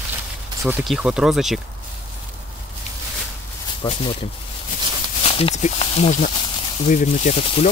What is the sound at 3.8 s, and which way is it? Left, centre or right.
Speech, left.